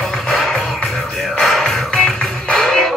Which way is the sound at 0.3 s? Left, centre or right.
Centre.